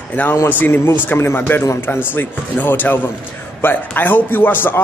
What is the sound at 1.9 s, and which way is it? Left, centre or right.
A man's voice, left.